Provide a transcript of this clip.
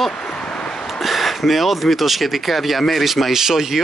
Νεόδμητο σχετικά διαμέρισμα ισόγειο.